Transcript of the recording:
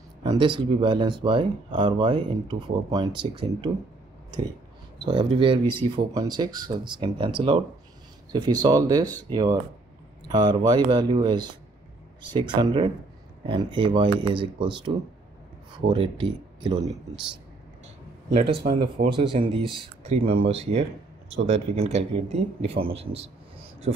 And this will be balanced by Ry into 4.6 into 3. So everywhere we see 4.6, so this can cancel out. So if you solve this, your Ry value is 600 and AY is equals to 480 kilonewtons. Let us find the forces in these three members here so that we can calculate the deformations. So